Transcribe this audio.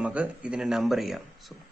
നമുക്ക് ഇതിനെ നമ്പർ ചെയ്യാം. സോ